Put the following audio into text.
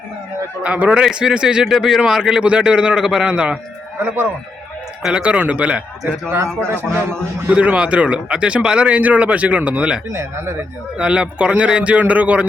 ആ ബ്രോയുടെ എക്സ്പീരിയൻസ് വെച്ചിട്ട് ഇപ്പോൾ ഈ ഒരു മാർക്കറ്റിൽ പുതുതായിട്ട് വരുന്നവരോടൊക്കെ പറയാൻ എന്താണ്? വിലക്കുറവുണ്ട്. വിലക്കുറവുണ്ട് ഇപ്പോൾ അല്ലേ? ട്രാൻസ്പോർട്ടേഷന്റെ ബുദ്ധിമുട്ട് മാത്രമേ ഉള്ളൂ. അത്യാവശ്യം പല റേഞ്ചിലുള്ള പശുക്കളുണ്ടെന്ന് അല്ലേ? പിന്നെ നല്ല റേഞ്ച്. നല്ല കുറഞ്ഞ റേഞ്ച് ഉണ്ട്, കുറഞ്ഞ.